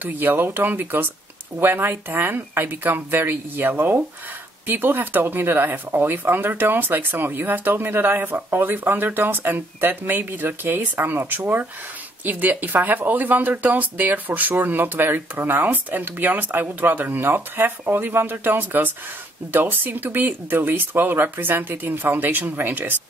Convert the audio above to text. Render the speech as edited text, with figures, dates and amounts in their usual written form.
To yellow tone, because when I tan, I become very yellow. People have told me that I have olive undertones, like some of you have told me that I have olive undertones, and that may be the case, I'm not sure. If I have olive undertones, they are for sure not very pronounced, and to be honest, I would rather not have olive undertones because those seem to be the least well represented in foundation ranges.